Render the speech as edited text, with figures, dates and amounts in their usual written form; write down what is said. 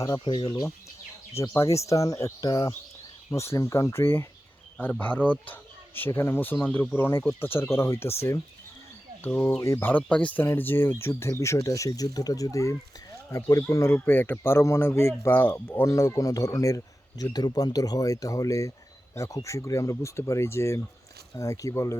খারাপ হয়ে গেল যে পাকিস্তান একটা মুসলিম কান্ট্রি আর ভারত, সেখানে মুসলমানদের উপর অনেক অত্যাচার করা হইতেছে। তো এই ভারত পাকিস্তানের যে যুদ্ধের বিষয়টা, সেই যুদ্ধটা যদি পরিপূর্ণরূপে একটা পারমাণবিক বা অন্য কোনো ধরনের যুদ্ধে রূপান্তর হয়, তাহলে খুব শীঘ্রই আমরা বুঝতে পারি যে কি বলে।